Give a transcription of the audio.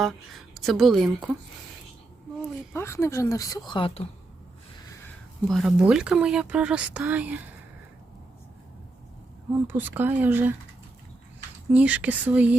В цибулинку. Новий пахне вже на всю хату. Барабулька моя проростає. Вон пускає вже ніжки свої.